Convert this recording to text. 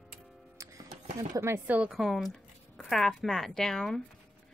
And put my silicone craft mat down.